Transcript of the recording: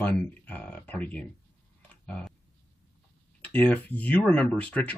Fun party game. If you remember Stretch